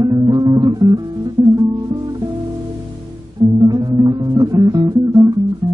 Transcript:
(no speech)